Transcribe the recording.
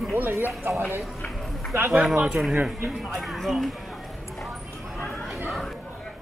唔好理啊，就係你。 Oh, no, it's on here.